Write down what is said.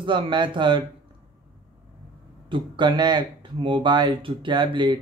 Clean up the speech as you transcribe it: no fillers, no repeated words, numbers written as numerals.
The method to connect mobile to tablet.